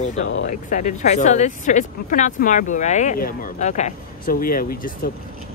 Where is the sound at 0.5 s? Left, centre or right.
Left.